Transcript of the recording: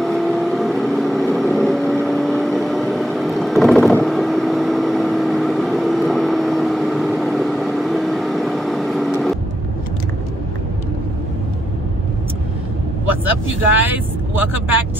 What's up, you guys? Welcome back.